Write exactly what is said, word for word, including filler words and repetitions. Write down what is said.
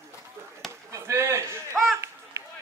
Good pitch.